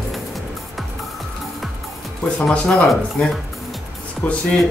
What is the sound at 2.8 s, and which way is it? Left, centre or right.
Speech, centre.